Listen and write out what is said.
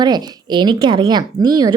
എനിക്കറിയാം നീ ഒരു